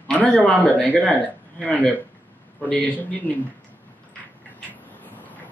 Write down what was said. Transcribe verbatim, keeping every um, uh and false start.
อ๋อน่าจะวางแบบไหนก็ได้แหละให้มันแบบพอดีสักนิดนึง